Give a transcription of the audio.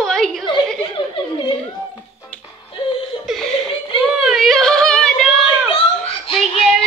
My God. Oh my God, no! They get